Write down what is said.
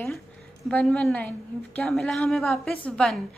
119 क्या मिला हमें वापस? 1।